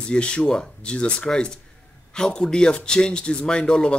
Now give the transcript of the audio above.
Yeshua, Jesus Christ. How could he have changed his mind all of a